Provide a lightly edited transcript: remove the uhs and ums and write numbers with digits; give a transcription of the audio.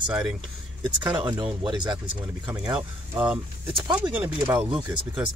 Exciting. It's kind of unknown what exactly is going to be coming out. It's probably going to be about Lucas, because